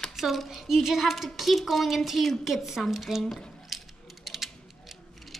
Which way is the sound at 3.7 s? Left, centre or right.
Centre.